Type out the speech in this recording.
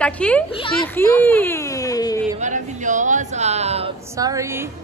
Tá aqui? Riri! Maravilhosa! Sorry.